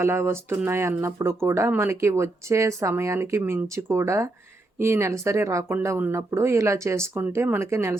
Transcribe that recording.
అలా వస్తున్నాయి అన్నప్పుడు కూడా మనకి వచ్చే సమయానికి మించి కూడా ఈ నెలసరి రాకుండా ఉన్నప్పుడు ఇలా చేసుకుంటే మనకి నెల.